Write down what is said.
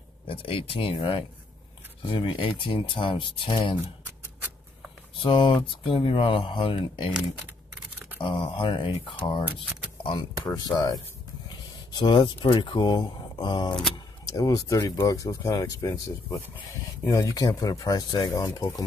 That's 18, right? So it's going to be 18 times 10. So it's going to be around 180 cards on per side. So that's pretty cool. It was 30 bucks. It was kind of expensive, but you know, you can't put a price tag on Pokemon.